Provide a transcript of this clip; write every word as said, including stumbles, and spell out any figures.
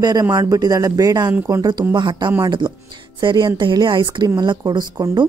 ಬೇರೆ ಮಾಡಿಬಿಟ್ಟಿದ್ದಾಳೆ, ಬೇಡ ಅಂದ್ಕೊಂಡ್ರೆ ತುಂಬ ಹಠ ಮಾಡಿದ್ಲು. ಸರಿ ಅಂತ ಹೇಳಿ ಐಸ್ ಕ್ರೀಮ್ ಎಲ್ಲ ಕೊಡಿಸ್ಕೊಂಡು.